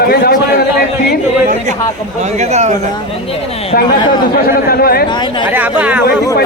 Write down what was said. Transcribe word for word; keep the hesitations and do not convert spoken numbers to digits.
धावसंख्या झालेली आहे तीन. संघाचा दुसरा षटक चालू आहे. अरे आबा. वैयक्तिक.